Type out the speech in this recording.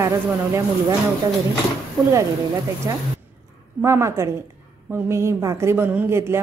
चारच बनवल्या, मुलगा नव्हता घरी, मुलगा गेलेला त्याच्या मामाकडे. मग मी ही भाकरी बनवून घेतल्या.